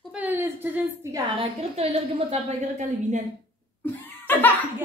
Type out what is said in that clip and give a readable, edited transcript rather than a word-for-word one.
Kopela le charging speaker ke re tlo ile ke motsapa ke re ka lebinela.